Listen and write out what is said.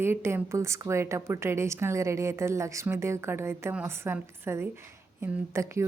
టెంపుల్స్కి పోయేటప్పుడు ట్రెడిషనల్గా రెడీ అవుతుంది. లక్ష్మీదేవి కాడ అయితే మస్తు అనిపిస్తుంది. ఎంత క్యూట్.